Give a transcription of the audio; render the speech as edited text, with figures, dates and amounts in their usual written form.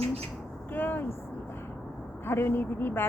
깨어 있으리라. 다른 이들이.